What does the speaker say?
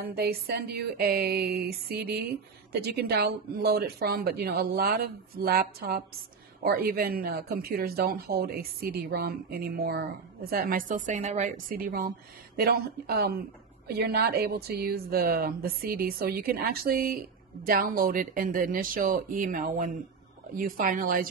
And they send you a CD that you can download it from, but you know, a lot of laptops or even computers don't hold a CD-ROM anymore. Am I still saying that right? CD-ROM? They don't, you're not able to use the CD, so you can actually download it in the initial email when you finalize.